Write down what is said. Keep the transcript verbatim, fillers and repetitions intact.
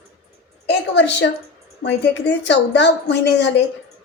एक वर्ष. मग इथे किती? चौदा महिने झाले.